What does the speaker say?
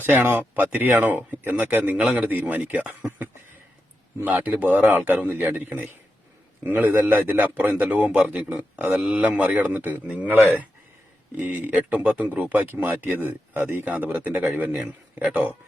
ദോശയാണോ പത്തിരിയാണോ എന്നൊക്കെ നിങ്ങളങ്ങോട്ട് തീരുമാനിക്കുക. നാട്ടിൽ വേറെ ആൾക്കാരൊന്നും ഇല്ലാണ്ടിരിക്കണേ. നിങ്ങൾ ഇതെല്ലാം ഇതിലപ്പുറം എന്തെല്ലോ പറഞ്ഞിരിക്കണ്. അതെല്ലാം മറികടന്നിട്ട് നിങ്ങളെ ഈ 8ഉം 10ഉം ഗ്രൂപ്പാക്കി മാറ്റിയത് അത് ഈ കാന്തപുരത്തിന്റെ കഴിവ് തന്നെയാണ് കേട്ടോ.